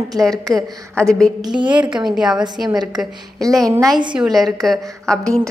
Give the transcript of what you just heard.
இருக்குது, அது பெட்லேயே இருக்க வேண்டிய அவசியம் இருக்குது, இல்லை என்ஐசியூவில் இருக்குது அப்படின்ற.